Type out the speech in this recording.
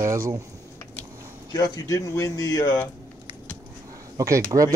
Dazzle. Jeff, you didn't win the. Okay, grab.